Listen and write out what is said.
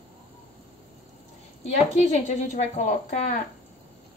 E aqui, gente, a gente vai colocar